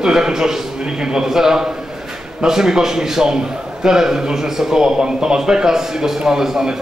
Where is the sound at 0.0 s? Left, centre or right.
Centre.